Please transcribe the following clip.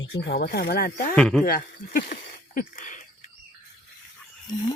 กินข้าวบ่ทันบ่ลานจักเทื่อ